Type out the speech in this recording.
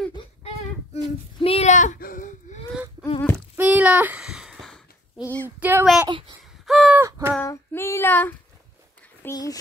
Mila. Mila. We do it. Mila. Be.